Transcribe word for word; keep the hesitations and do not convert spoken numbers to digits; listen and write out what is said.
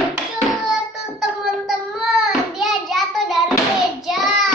Tuh teman-teman, dia jatuh dari meja.